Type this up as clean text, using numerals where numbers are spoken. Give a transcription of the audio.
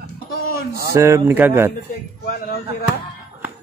Serve ni Kagat.